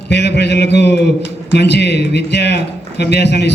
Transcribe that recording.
పేద ప్రజలకు మంచి విద్యా అభ్యాసాన్ని.